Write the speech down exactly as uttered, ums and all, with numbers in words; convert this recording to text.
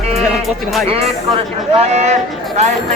করেছেন কায়েস, কায়েস।